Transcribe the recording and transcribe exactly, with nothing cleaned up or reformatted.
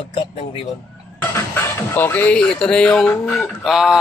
Mag-cut ng ribbon. Okay, ito na yung ah,